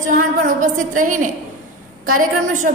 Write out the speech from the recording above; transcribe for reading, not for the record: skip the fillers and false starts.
ચૌહાણ પણ ઉપસ્થિત રહીને કાર્યક્રમનું.